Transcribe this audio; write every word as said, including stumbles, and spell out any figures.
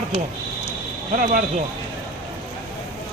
બારસો ખરા બારસો.